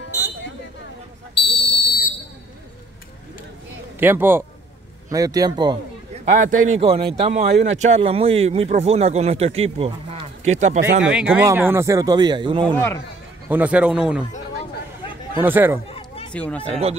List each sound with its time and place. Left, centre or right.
1.3 s a sound: left
4.0 s speech: centre
6.2 s a man's voice: right
11.1 s speech: centre
13.5 s a man's voice: centre
15.4 s speech: centre
15.9 s a sound: left
16.3 s a man's voice: centre
16.6 s speech: right